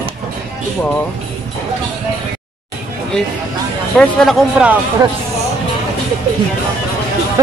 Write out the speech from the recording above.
Diba? Okay. First na nakumpra. First.